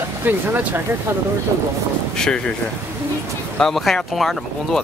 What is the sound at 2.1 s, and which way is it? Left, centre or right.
Speech, centre.